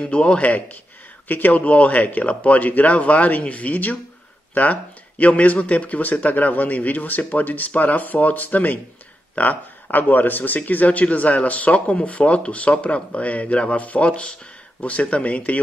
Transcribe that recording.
Dual Rec. O que que é o Dual Rec? Ela pode gravar em vídeo, tá? E ao mesmo tempo que você está gravando em vídeo, você pode disparar fotos também, tá? Agora, se você quiser utilizar ela só como foto, só para gravar fotos, você também tem.